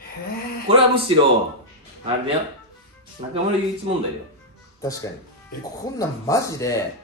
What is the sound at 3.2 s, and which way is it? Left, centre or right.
Speech, centre.